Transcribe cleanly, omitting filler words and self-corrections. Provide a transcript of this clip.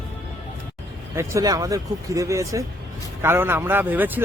Actually আমাদের খুব খিদে পেয়েছে, কারণ আমরা ভেবেছিলাম।